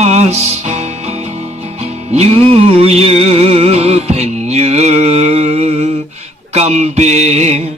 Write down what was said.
Nyu ye pen ye kambe.